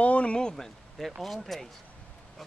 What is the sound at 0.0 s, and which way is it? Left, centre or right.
Speech, left.